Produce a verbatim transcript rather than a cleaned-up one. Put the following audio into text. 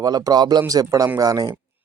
వాళ్ళ ప్రాబ్లమ్స్ చెప్పడం కానీ.